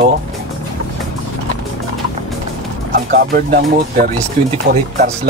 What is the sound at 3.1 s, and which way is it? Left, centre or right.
Speech, right.